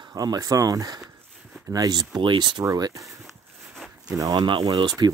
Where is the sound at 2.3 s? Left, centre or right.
Right.